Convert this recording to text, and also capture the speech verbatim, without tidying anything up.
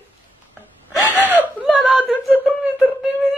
والله العظيم قلبي ضرني.